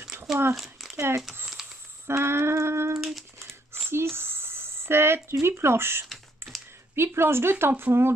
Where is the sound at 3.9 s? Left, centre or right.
Right.